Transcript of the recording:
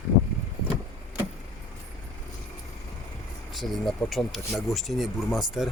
Czyli na początek nagłośnienie Burmaster.